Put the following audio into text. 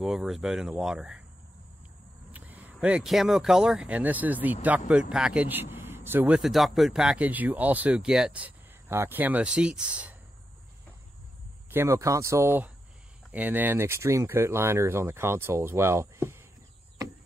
Go over his boat in the water. But a camo color, and this is the duckboat package. So with the duckboat package, you also get camo seats, camo console, and then the extreme coat liners on the console as well.